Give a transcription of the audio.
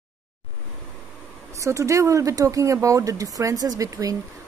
So today we will be talking about the differences between